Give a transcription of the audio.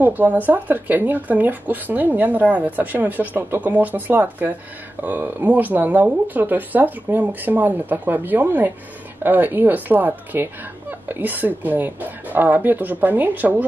Плана завтраки, они как-то мне вкусны, мне нравятся. Вообще мне все, что только можно сладкое, можно на утро, то есть завтрак у меня максимально такой объемный и сладкий, и сытный. А обед уже поменьше, а ужин